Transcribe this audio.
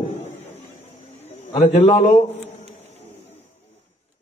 మన జిల్లాలో.